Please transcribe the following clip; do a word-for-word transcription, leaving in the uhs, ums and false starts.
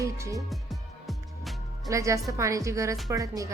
घ्यायची. याला जास्त पाण्याची गरज पडत नाही.